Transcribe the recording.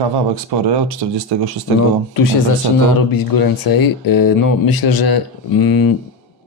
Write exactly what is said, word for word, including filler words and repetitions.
Kawałek spory od czterdziestego szóstego No, tu się wersetu. Zaczyna robić goręcej. Y, No, myślę, że mm,